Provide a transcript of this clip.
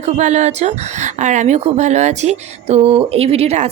খুব ভালো আছো আর আমিও খুব ভালো আছি। তো এই ভিডিওটা।